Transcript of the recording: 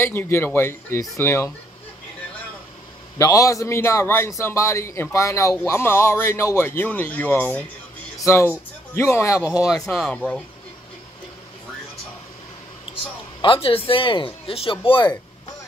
Letting you get away is slim. The odds of me not writing somebody and find out, I'ma already know what unit you on. So you gonna have a hard time, bro. I'm just saying, this your boy.